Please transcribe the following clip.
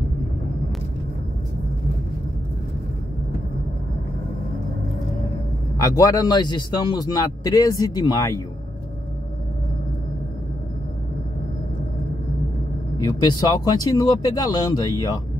Agora nós estamos na 13 de maio. E o pessoal continua pedalando aí, ó.